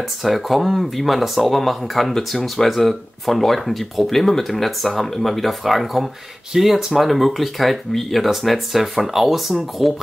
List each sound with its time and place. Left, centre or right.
0.2 s speech: centre